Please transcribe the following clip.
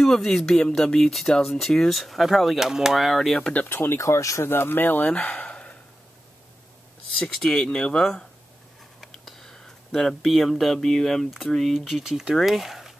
Two of these BMW 2002s. I probably got more. I already opened up 20 cars for the mail-in. 68 Nova. Then a BMW M3 GT3.